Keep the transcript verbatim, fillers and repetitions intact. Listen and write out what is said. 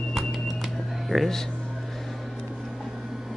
Here it is.